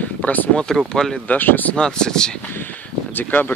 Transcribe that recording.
Просмотры упали до 16. Декабрь.